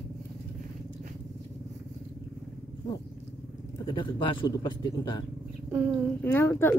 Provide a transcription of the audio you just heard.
Oh. Pagkadakag baso do plastic unta. Na.